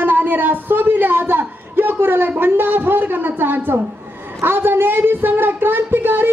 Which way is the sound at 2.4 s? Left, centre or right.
Right.